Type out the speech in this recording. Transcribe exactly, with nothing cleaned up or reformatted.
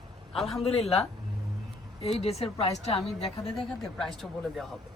আলহামদুলিল্লাহ, এই ড্রেসের প্রাইসটা আমি দেখাতে দেখাতে প্রাইসটা বলে দেওয়া হবে।